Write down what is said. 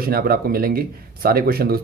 यहाँ पर आपको मिलेंगे सारे क्वेश्चन दोस्तों।